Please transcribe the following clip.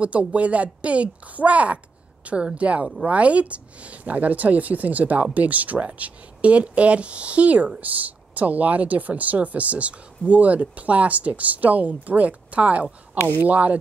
With the way that big crack turned out, right? Now, I got to tell you a few things about Big Stretch. It adheres to a lot of different surfaces: wood, plastic, stone, brick, tile, a lot of